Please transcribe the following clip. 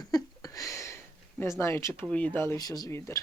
Не знаю, чи повиїдали все з відер.